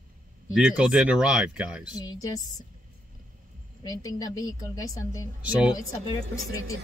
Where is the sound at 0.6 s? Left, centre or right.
Centre.